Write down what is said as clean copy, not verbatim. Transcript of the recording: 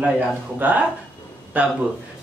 याद होगा तब।